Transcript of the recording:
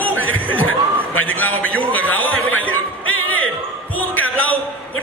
หมายถึงเราไปยุ่งกับเขาที่เขาหมายถึง นี่นี่ผู้กำกับเรา